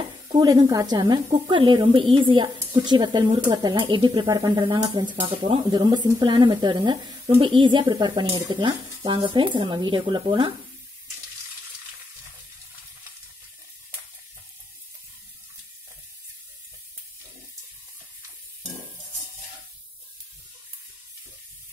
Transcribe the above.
கூழ் எதுவும் காய்ச்சாம குக்கர்லேயே ரொம்ப ஈஸியாக குச்சி வத்தல், முறுக்கு வத்தல்லாம் எப்படி ப்ரிப்பேர் பண்ணுறதாங்க ஃப்ரெண்ட்ஸ் பார்க்க போகிறோம். இது ரொம்ப சிம்பிளான மெத்தடுங்க, ரொம்ப ஈஸியாக ப்ரிப்பேர் பண்ணி எடுத்துக்கலாம். வாங்க ஃப்ரெண்ட்ஸ், நம்ம வீடியோக்குள்ளே போகலாம்.